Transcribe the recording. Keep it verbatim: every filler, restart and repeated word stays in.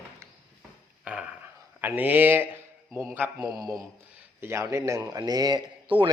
อ่าอันนี้มุมครับมุมมุมจะยาวนิดนึงอันนี้ตู้